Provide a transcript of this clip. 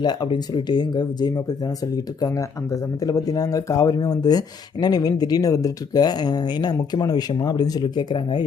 இல்லை அப்படின்னு சொல்லிட்டு இங்கே விஜயமா பற்றி தான் சொல்லிக்கிட்டு இருக்காங்க. அந்த சமயத்தில் பார்த்தீங்கன்னா அங்கே காவிரியுமே வந்து என்ன நிவின் திடீர்னு வந்துட்டு இருக்க, என்ன முக்கியமான விஷயமா அப்படின்னு சொல்லி கேட்குறாங்க.